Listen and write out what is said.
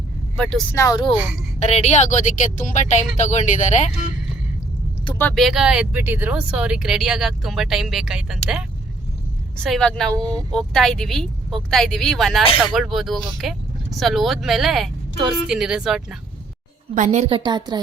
But Usna ಅವರು ready ಆಗೋದಕ್ಕೆ ತುಂಬ ಟೈಮ್ ತಗೊಂಡಿದ್ದಾರೆ. ತುಂಬ ಬೇಗ ಎದ್ಬಿಟ್ಟಿದ್ರು. ಸೊ ಅವ್ರಿಗೆ ರೆಡಿ ಆಗಕ್ಕೆ ತುಂಬ ಟೈಮ್ ಬೇಕಾಯ್ತಂತೆ. ಸೊ ಇವಾಗ ನಾವು ಹೋಗ್ತಾ ಇದ್ದೀವಿ. 1 ಅವರ್ ತಗೊಳ್ಬೋದು ಹೋಗೋಕ್ಕೆ. ಸೊ ಅಲ್ಲಿ ಹೋದ್ಮೇಲೆ ತೋರಿಸ್ತೀನಿ ರೆಸಾರ್ಟ್ನ. ಬನ್ನೇರ್ಘಟ್ಟ ಹತ್ರ.